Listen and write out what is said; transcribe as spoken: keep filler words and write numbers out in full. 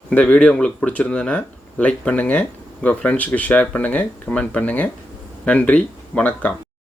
இந்த வீடியோ உங்களுக்கு பிடிச்சிருந்ததுன்னா லைக் பண்ணுங்கள், உங்கள் ஃப்ரெண்ட்ஸுக்கு ஷேர் பண்ணுங்கள், கமெண்ட் பண்ணுங்கள். நன்றி, வணக்கம்.